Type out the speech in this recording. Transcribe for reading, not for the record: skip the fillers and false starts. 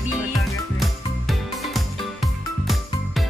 Photographer.